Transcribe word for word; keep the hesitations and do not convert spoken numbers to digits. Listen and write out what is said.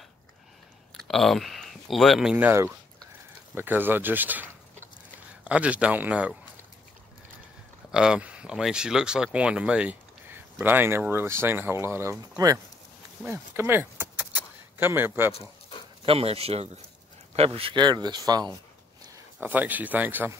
Um, let me know, because I just, I just don't know. Um, I mean, she looks like one to me, but I ain't never really seen a whole lot of them. Come here. Come here. Come here. Come here, Pepper. Come here, Sugar. Pepper's scared of this phone. I think she thinks I'm